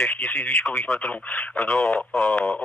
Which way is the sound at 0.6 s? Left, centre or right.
Left.